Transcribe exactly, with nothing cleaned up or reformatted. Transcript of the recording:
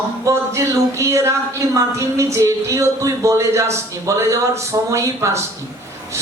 সম্পদ যে লুকিয়ে রাখলি মাটির নিচে, এটিও তুই বলে যাসনি, বলে যাওয়ার সময়ই পাসনি।